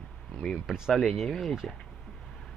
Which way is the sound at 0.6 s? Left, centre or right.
Centre.